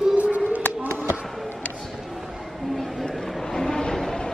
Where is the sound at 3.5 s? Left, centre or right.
Centre.